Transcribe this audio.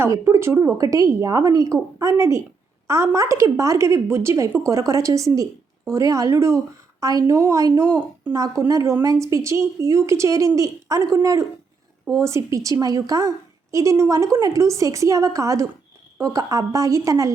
ఎప్పుడు చూడు ఒకటే యావ నీకు అన్నది. ఆ మాటకి భార్గవి బుజ్జి వైపు కొరకొర చూసింది. ఒరే అల్లుడు, I know I know, నాకున్న రొమాన్స్ పిచ్చి యూకి చేరింది అనుకున్నాడు. ఓసి పిచ్చి మయూక, ఇది నువ్వు అనుకున్నట్లు సెక్సీ యావ కాదు. ఒక అబ్బాయి తన